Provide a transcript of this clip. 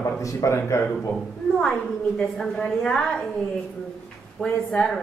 Participar en cada grupo? No hay límites, en realidad puede ser.